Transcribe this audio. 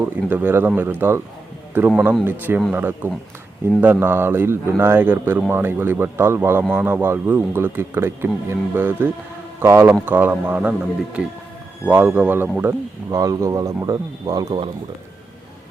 இந்த விரதம் இருந்தால் திருமணம் நிச்சயம் நடக்கும். இந்த நாளில் விநாயகர் பெருமானை வழிபட்டால் வளமான வாழ்வு உங்களுக்கு கிடைக்கும் என்பது காலம் காலமான நம்பிக்கை. வாழ்க வளமுடன், வாழ்க வளமுடன், வாழ்க வளமுடன்.